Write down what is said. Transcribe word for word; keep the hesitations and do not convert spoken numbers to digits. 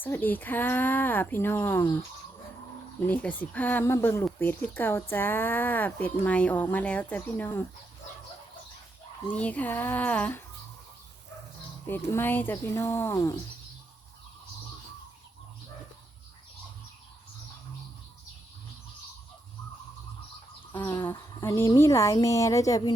สวัสดีค่ะ พี่น้อง วันนี้กสิพามาเบิ่งลูกเป็ดคือเก่าจ้า เป็ดใหม่ออกมาแล้วจ้าพี่น้อง นี่ค่ะ เป็ดใหม่จ้าพี่น้อง อ่า อันนี้มีหลายแม่แล้วจ้าพี่